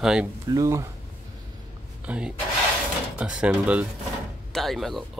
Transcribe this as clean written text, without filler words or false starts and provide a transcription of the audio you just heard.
High blue I assembled time ago.